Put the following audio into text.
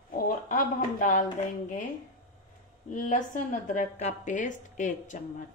और अब हम डाल देंगे लहसुन अदरक का पेस्ट 1 चम्मच।